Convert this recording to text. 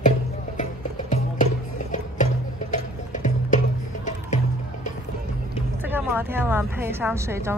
这个摩天轮配上水中。